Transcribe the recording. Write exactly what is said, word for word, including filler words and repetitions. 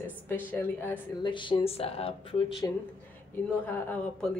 Especially as elections are approaching. You know how our politicians.